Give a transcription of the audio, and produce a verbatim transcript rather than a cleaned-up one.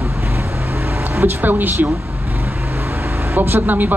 Być w pełni sił, bo przed nami.